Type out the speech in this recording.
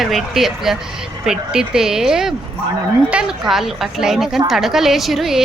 పెట్టితే మంటలు కాళ్ళు అట్లా అయినా కానీ తడకలేసిరు.